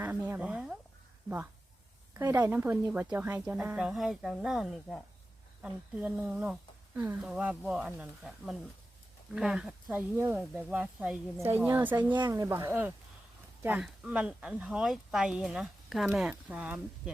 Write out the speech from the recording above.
แม่บ่ แล้ว บ่เคยได้น้ำเพิ่นอยู่บ่เจ้าให้เจ้าหน้า เจ้าให้เจ้าหน้านี่ก็อันเทือหนึงเนาะ อืม แต่ว่าบ่อันนั้นก็มัน ค่ะ แม่ผัดใส่เยื่อแบบว่าใส่อยู่ใน ใส่เยื่อใส่แย่งนี่บ่ เออ จ้ะ มันอันห้อยไตนะ ค่ะแม่ 3 7